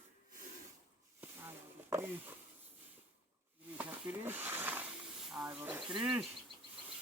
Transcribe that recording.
আয় 30, 30 আর 30, আয় বড় 30।